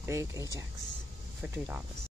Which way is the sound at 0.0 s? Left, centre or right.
Centre.